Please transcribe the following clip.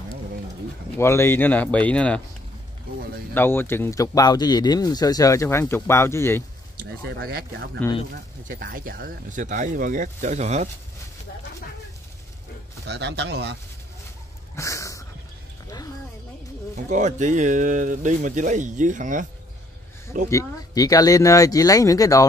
Quali nữa nè, bị nữa nè. Đâu chừng chục bao chứ gì, đếm sơ sơ chứ khoảng chục bao chứ gì. Để xe ba gác chở không nổi luôn á, xe tải chở. Xe tải ba gác chở sao hết. Tải 8 tấn luôn hả? Không có, chị đi mà chị lấy gì dưới thằng á. Chị Kalin ơi, chị lấy những cái đồ.